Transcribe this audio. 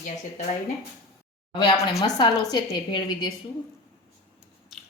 ગયા છે તળાઈને. હવે આપણે મસાલો છે તે ભેળવી દેશું.